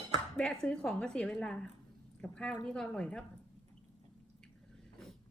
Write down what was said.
แวะซื้อของก็เสียเวลา กับข้าวนี่ก็อร่อยแล้ว